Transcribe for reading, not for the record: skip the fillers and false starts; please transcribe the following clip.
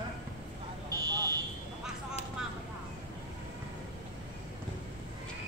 Papasok ako mamaya.